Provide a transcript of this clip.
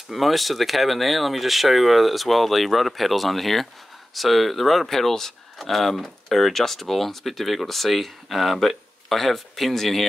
Most of the cabin there. Let me just show you as well the rudder pedals under here. So the rudder pedals are adjustable. It's a bit difficult to see, but I have pins in here.